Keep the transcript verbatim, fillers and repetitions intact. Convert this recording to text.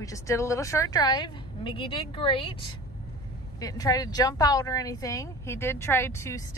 We just did a little short drive. Miggy did great. Didn't try to jump out or anything. He did try to